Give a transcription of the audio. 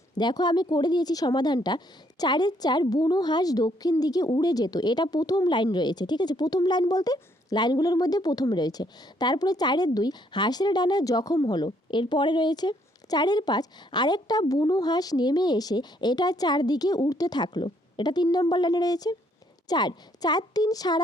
দেখো আমি করে দিয়েছি সমাধানটা। 4-এর 4 বুনো হাঁস দক্ষিণ দিকে উড়ে যেত, এটা প্রথম লাইন রয়েছে, ঠিক আছে? প্রথম লাইন বলতে লাইনগুলোর মধ্যে প্রথম রয়েছে। তারপরে 4-এর 2 হাঁসের ডানা জখম হলো, এরপরে রয়েছে 4-এর 5 আরেকটা বুনো হাঁস নেমে এসে এটা চারদিকে উড়তে থাকলো, এটা 3 নম্বর লাইনে রয়েছে। 4 4 3 সারা।